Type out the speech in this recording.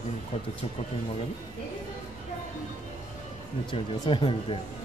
にこうやって直角に曲がる。違う違う、そうじゃなくて。